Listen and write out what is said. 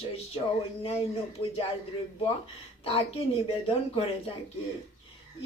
শস্য অন্যান্য পূজার দ্রব্য তাকে নিবেদন করে থাকি।